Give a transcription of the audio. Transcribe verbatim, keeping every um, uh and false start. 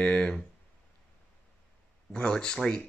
Um, well, it's like.